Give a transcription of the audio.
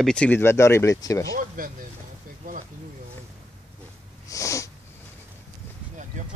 Biciklit vedd arrébb, légy szíves. Hogy venném el? Még valaki nyúljon hozzá.